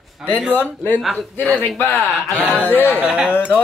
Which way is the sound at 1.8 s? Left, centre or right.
Left.